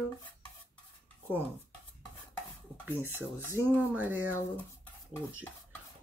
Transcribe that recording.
Com o pincelzinho amarelo, o de